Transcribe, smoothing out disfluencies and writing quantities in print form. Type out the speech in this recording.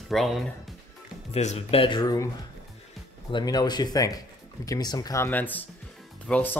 Drone this bedroom. Let me know what you think. Give me some comments. Throw some.